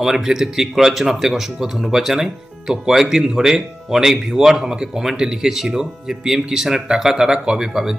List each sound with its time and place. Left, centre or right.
0.0 s speech: centre